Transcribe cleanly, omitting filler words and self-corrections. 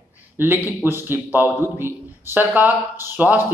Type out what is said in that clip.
लेकिन उसके बावजूद भी सरकार स्वास्थ्य।